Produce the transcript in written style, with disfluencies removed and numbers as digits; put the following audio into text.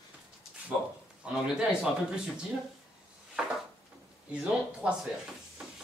Bon, en Angleterre, ils sont un peu plus subtils. Ils ont trois sphères.